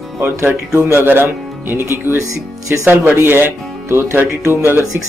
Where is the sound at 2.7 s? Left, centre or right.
Right.